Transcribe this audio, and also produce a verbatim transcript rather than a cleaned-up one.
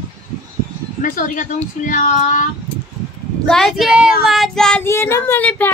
मैं सॉरी कहता हूँ उसके लिए आप। गाइस ये आवाज आ रही है ना मेरे।